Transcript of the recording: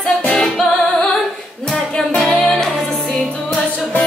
Jobban. Nekem bejön ez a szitu, a sok.